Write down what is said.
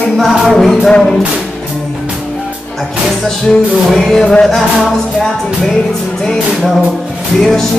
My window. I guess I should have waited, but I was captivated today to know. Fear she.